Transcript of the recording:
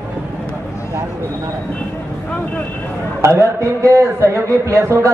अगर टीम के सहयोगी प्लेयर्सों का।